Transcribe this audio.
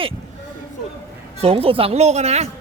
สูงสุด2ลูกอะนะ